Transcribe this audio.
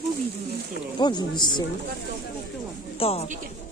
По 8. Так.